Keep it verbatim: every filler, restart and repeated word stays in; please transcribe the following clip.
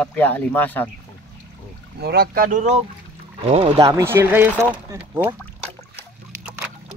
Tilapia alimasag. Murag ka durog. Oh, daming shell guys oh. Oh.